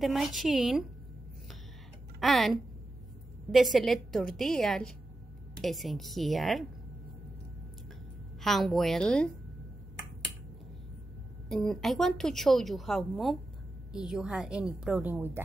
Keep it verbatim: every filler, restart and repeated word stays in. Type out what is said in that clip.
The machine and the selector dial is in here. Handwheel. And I want to show you how move if you have any problem with that.